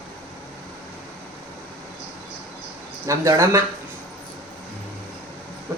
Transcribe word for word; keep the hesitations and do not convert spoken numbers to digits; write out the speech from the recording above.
ನಮ್ಮ ದೊಡ್ಡಮ್ಮ.